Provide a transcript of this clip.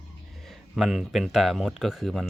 มันเป็นตามดก็คือมัน